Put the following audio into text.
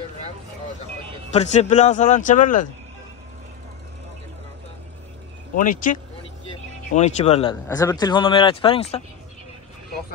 Pritsep bilan olsalar necha beriladi? 12? 12 beriladi. Asa bir telefon nomeri aytib bering usta.